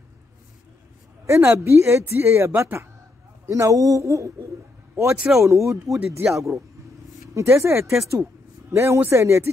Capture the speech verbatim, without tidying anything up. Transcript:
Ɛna B A T A yɛ bata. Ɛna wo wo wɔkyerɛ wo no, wo de di agorɔ. Nti ɛsɛ yɛ test wo na ɛho sɛ nea.